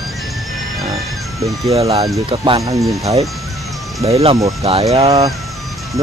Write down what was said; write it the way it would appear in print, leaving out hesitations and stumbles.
Bên kia là như các bạn đang nhìn thấy, đấy là một cái.